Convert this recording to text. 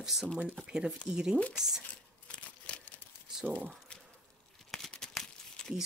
Give someone a pair of earrings. So these